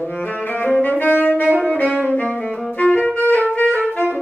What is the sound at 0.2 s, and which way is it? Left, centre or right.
Saxophone, left.